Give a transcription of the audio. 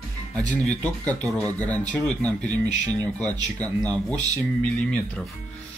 Один виток которого гарантирует нам перемещение укладчика на 8 мм.